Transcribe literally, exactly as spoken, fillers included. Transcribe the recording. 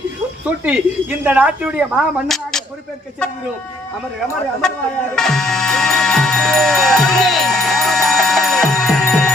சூட்டி இந்த நாட்டினுடைய மா மன்னனாக பொறுப்பேற்க செய்கிறோம். அமர் அமர் அமர்வாயாக.